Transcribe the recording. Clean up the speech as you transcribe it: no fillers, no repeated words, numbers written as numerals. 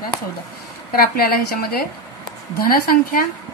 शोधा. तर आपल्याला ह्याच्यामध्ये धनसंख्या.